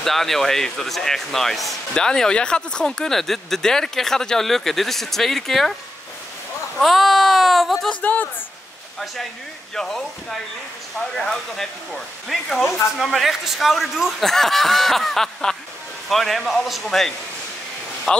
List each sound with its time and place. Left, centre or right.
0.0 s speech: centre
6.8 s speech: centre
7.9 s speech: left
9.8 s speech: centre